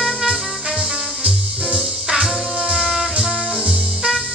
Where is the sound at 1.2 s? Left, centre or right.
Right.